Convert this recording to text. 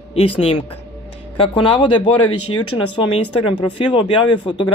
I snimka. Kako navode, Borojević je juče na svom Instagram profilu objavio fotografiju.